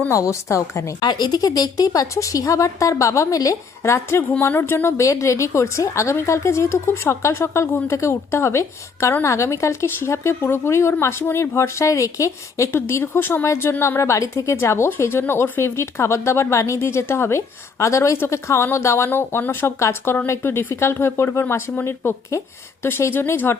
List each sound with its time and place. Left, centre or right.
0.1 s a woman's voice: left
1.0 s a woman's voice: left
4.2 s speech: left
4.9 s a woman's voice: left
12.7 s speech: left